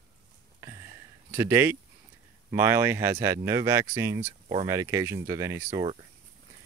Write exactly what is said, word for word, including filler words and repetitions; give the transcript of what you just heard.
To date, Miley has had no vaccines or medications of any sort.